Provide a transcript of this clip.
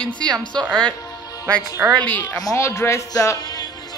You can see I'm so early. I'm all dressed up.